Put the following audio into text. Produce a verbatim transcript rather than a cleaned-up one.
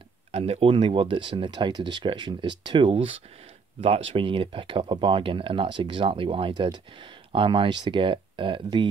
and the only word that's in the title description is tools, that's when you're going to pick up a bargain, and that's exactly what I did. I managed to get uh, the